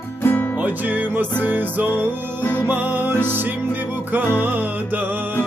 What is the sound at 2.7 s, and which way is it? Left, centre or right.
Music, right.